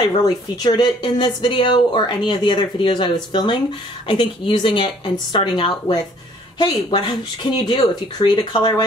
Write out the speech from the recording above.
I really featured it in this video or any of the other videos I was filming. I think using it and starting out with, hey, what can you do if you create a colorway?